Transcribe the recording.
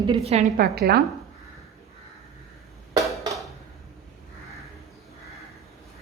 வெந்துருச்சானி பார்க்கலாம்.